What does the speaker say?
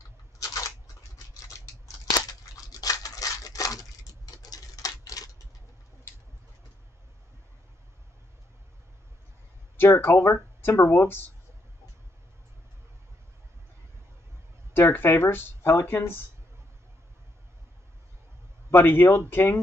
Jarrett Culver, Timberwolves. Derrick Favors, Pelicans. Buddy Hield, Kings.